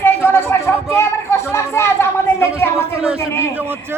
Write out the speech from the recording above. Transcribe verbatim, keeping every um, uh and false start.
এই জনসভা সবচেয়ে আমার কষ্ট লাগছে, আজ আমাদের নেত্রী আমাদের মধ্যে নেই। জমাচ্ছে।